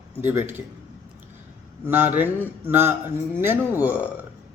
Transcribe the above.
డిబేట్కి. నేను.